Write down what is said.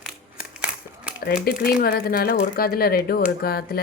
Red green வர்றதுனால ஒரு காதில் ரெட்டு, ஒரு காதில்.